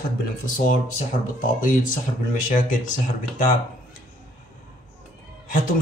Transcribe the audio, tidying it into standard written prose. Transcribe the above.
بالانفصال، سحر بالتعطيل، سحر بالمشاكل، سحر بالتعب. حتى.